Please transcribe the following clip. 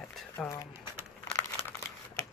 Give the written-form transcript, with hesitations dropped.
A